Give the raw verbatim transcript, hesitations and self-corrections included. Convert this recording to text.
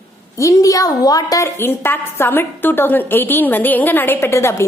India Water Impact Summit two thousand eighteen வந்து எங்க நடைபெற்றது?